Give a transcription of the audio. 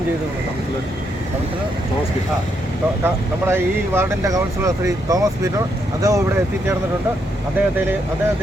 ചെയ്തു. കൗൺസിലർ നമ്മുടെ ഈ വാർഡിന്റെ കൗൺസിലർ ശ്രീ തോമസ് പീറ്റർ, അദ്ദേഹം ഇവിടെ എത്തിച്ചേർന്നിട്ടുണ്ട്. അദ്ദേഹത്തെ.